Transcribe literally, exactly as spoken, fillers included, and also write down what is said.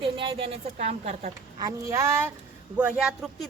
ते न्याय देण्याचं काम करतात आणि या ह्या तृप्ती.